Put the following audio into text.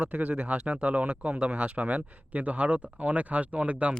থেকে যদি হাঁস নেন তাহলে অনেক কম দামে হাঁস পাবেন, কিন্তু হাটত অনেক হাঁস অনেক দাম।